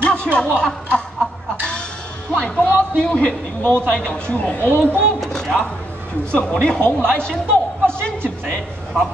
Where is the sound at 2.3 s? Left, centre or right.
Left.